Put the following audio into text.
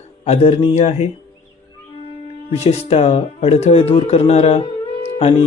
आदरणीय आहे, विशेषतः अडथळे दूर करणारा आणि.